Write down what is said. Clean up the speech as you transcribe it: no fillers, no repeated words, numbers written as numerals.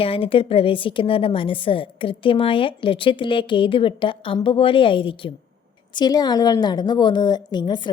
ധ്യാനത്തിൽ പ്രവേശിക്കുന്നവരുടെ മനസ്സ് കൃത്യമായ ലക്ഷ്യത്തിലേക്ക് എയ്തുവിട്ട അമ്പ് പോലെയായിരിക്കും. ചില ആളുകൾ നടന്നു പോകുന്നത് നിങ്ങൾ.